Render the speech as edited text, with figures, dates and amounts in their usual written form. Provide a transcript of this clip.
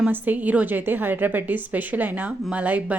నమస్తే. ఈరోజైతే హైదరాబాద్ స్పెషల్ అయిన మలై.